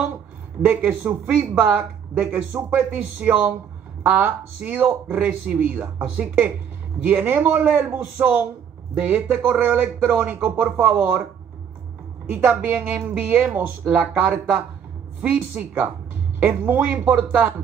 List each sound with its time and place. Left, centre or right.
0.7 s a man's voice: right
12.3 s a man's voice: right